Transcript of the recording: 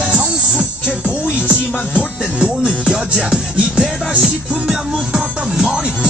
성숙해 보이지만 놀 땐 노는 여자. 이때다 싶으면 묶었던 머리.